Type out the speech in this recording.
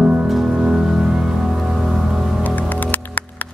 (no speech)